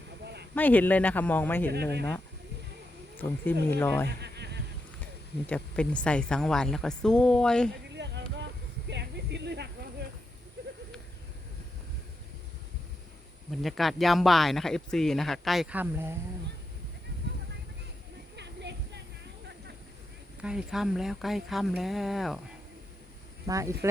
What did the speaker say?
ไม่เห็นเลยนะคะ มองไม่เห็นเลยเนาะ ตรงที่มีรอย นี่จะเป็นใส่สังวานแล้วก็สวย บรรยากาศยามบ่ายนะคะ FC นะคะ ใกล้ค่ำแล้ว ใกล้ค่ำแล้วใกล้ค่ำแล้ว มาอีก